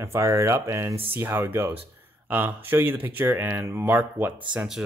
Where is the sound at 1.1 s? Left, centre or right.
Right.